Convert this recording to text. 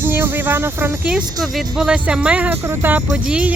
В Івано-Франківську відбулася мега крута подія.